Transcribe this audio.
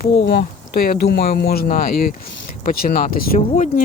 То я думаю, можна і починати сьогодні.